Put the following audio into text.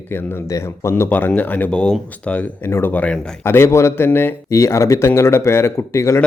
എന്ന് അദ്ദേഹം വന്നു പറഞ്ഞ അനുഭവവും ഉസ്താദ് എന്നോട് പറയണ്ടായി. അതേപോലെ തന്നെ ഈ അറബിത്തങ്ങളുടെ പേരക്കുട്ടികളുടെ